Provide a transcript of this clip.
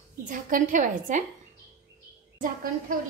झाकण ठेवायचं आहे. झाकण ठेवलं.